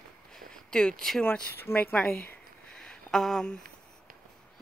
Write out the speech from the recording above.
Do too much to make my